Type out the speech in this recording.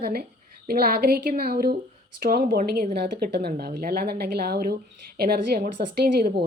തന്നെ നിങ്ങൾ ആഗ്രഹിക്കുന്ന ആ ഒരു സ്ട്രോങ് ബോണ്ടിങ് ഇതിനകത്ത് കിട്ടുന്നുണ്ടാവില്ല. അല്ലാന്നുണ്ടെങ്കിൽ ആ ഒരു എനർജി അങ്ങോട്ട് സസ്റ്റെയിൻ ചെയ്ത്.